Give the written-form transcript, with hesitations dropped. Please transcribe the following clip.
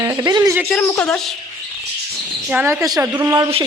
Benim diyeceklerim bu kadar. Yani arkadaşlar durumlar bu şekilde.